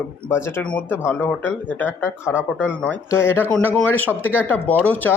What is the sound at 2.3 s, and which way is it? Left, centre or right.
Speech, centre.